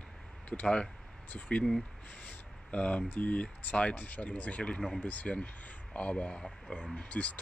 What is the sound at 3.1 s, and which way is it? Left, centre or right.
Speech, left.